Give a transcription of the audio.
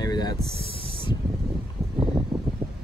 Maybe that's.